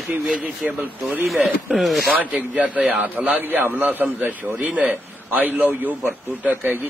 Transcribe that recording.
Vegetable तोरी ने, बांह टिक जा तो हाथ लाग जा, हम ना समझे छोरी ने। I love you भरतू ते कहेगी।